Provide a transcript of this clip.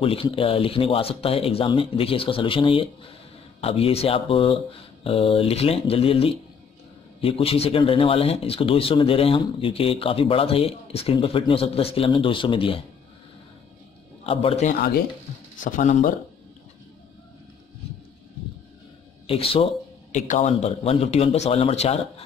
लिखने को आ सकता है एग्जाम में। देखिए इसका सोल्यूशन है ये। अब ये इसे आप लिख लें जल्दी जल्दी, ये कुछ ही सेकंड रहने वाला है। इसको दो हिस्सों में दे रहे हैं हम क्योंकि काफ़ी बड़ा था ये, स्क्रीन पर फिट नहीं हो सकता, इसके लिए हमने दो हिस्सों में दिया है। अब बढ़ते हैं आगे, सफ़ा नंबर 151 पर, 151 पर सवाल नंबर 4।